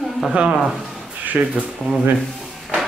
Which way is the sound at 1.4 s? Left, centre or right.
Right.